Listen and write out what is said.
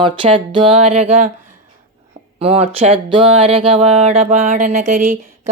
മോക്ഷദ്വാരകവാടപാടനകരി.